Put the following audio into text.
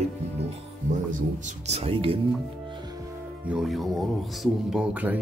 Noch mal so zu zeigen. Ja, hier haben wir auch noch so ein paar kleine.